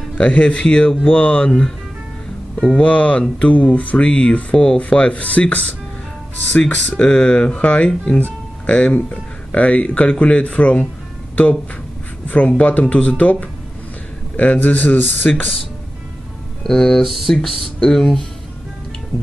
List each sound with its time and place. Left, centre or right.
0.2 s speech: left
2.7 s speech: left
6.5 s speech: centre
12.3 s speech: left
16.6 s speech: centre